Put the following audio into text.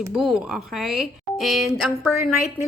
Cebu, okay? And ang per night nila